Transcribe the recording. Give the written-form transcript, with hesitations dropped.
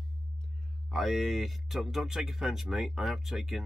Don't take offence, mate. I have taken